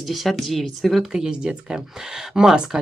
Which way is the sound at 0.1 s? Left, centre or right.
Centre.